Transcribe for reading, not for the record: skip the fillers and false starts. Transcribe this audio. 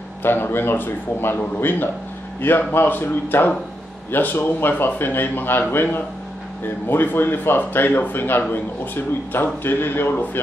Matagaluega o le Soifua Maloloina. Ia, ma o se luitau i aso uma e faafeagai ma galuega, e momoli foi le faafetai i le aufaigaluega, o se luitau tele lea o lo o.